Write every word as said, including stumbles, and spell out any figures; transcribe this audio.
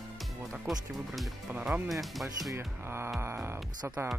Вот, окошки выбрали панорамные, большие, а высота